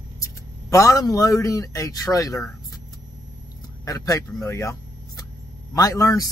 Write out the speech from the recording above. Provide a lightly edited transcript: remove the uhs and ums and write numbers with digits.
Bottom loading a trailer at a paper mill, y'all. Might learn